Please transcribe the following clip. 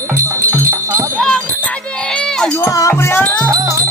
ஐயோ ஆம்பளையா.